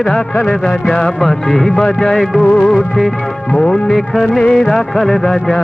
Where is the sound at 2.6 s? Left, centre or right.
Centre.